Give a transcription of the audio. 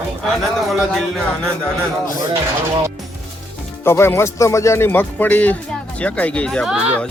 આનંદ બોલો, દિલને આનંદ આનંદ. તો ભાઈ, મસ્ત મજાની મગફળી શેકાઈ ગઈ છે આપણી, જો.